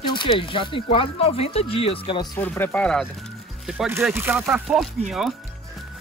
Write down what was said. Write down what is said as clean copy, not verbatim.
Tem o quê? Já tem quase 90 dias que elas foram preparadas. Você pode ver aqui que ela tá fofinha, ó.